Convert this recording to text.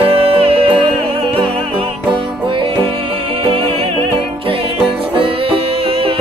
I'm on my way to Kansas.